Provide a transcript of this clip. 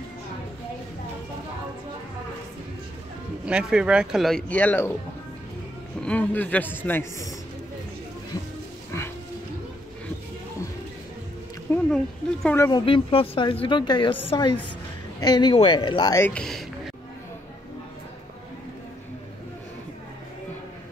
My favorite color, yellow. This dress is nice. Oh no, this problem of being plus size, you don't get your size anywhere. Like.